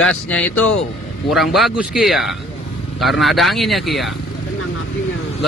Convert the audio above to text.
Gasnya itu kurang bagus Ki ya. Karena ada angin ya Ki ya. Tenang apinya.